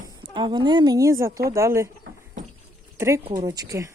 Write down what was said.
А вони мені зато дали три курочки.